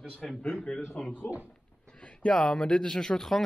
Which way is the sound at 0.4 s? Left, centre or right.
Centre.